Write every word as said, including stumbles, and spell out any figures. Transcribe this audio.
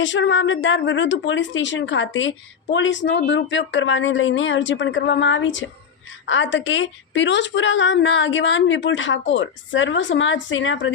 અંકલેશ્વર મામલતદાર વિરુદ્ધ police station ખાતે પોલીસનો દુરુપયોગ કરવાને લઈને અરજી પણ કરવામાં આવી છે. આ તકે પિરોજપુરા ગામના આગેવાન વિપુલ ઠાકોર, સર્વ સમાજ સેના.